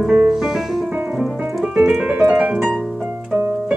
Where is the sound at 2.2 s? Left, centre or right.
Right.